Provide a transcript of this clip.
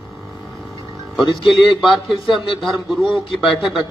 और इसके लिए एक बार फिर से हमने धर्म गुरुओं की बैठक रखी।